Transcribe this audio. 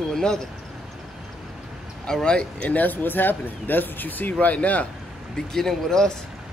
Another. All right, and that's what's happening. That's what you see right now. Beginning with us.